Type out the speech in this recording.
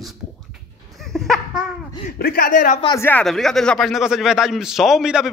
Porra. Brincadeira, rapaziada. Brincadeira, rapaz, negócio é de verdade. Só o milho da.